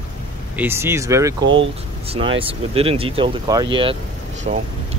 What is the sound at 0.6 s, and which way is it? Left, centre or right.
Speech, centre.